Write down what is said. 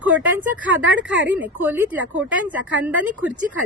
खोट्यांच्या खादाड खारीने खोलीतल्या खोट्यांच्या खानदानी खुर्ची खाली.